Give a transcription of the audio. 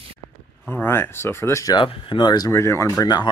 All right, so for this job, another reason we didn't want to bring that hard.